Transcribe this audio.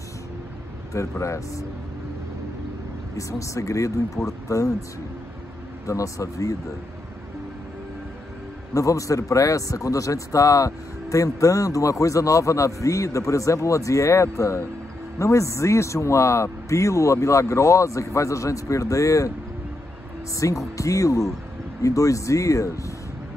ter pressa. Isso é um segredo importante da nossa vida. Não vamos ter pressa quando a gente está tentando uma coisa nova na vida, por exemplo, uma dieta. Não existe uma pílula milagrosa que faz a gente perder 5 quilos em 2 dias.